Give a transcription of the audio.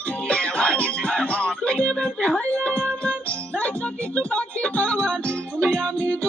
Yeah, I wanna give this to all the people. তুমি বন্ধু হইলে আমার, নাই তো কিছু বাকি পাওয়ার। তুমি আমি।